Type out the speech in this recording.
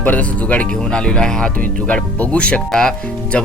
जबरदस्त जुगाड घेऊन आलेलो आहे. हा तुम्ही जुगाड बघू शकता.